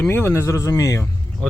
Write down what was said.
Зрозумів і не зрозумію.